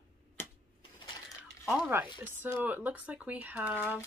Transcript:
All right, so it looks like we have